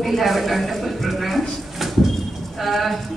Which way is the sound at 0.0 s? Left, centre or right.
Centre.